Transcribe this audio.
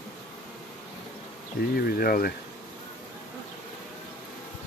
Її взяли.